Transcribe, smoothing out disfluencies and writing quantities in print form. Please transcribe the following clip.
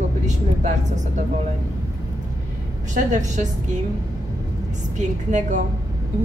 Byliśmy bardzo zadowoleni. Przede wszystkim z pięknego